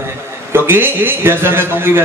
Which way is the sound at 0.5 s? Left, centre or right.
Right.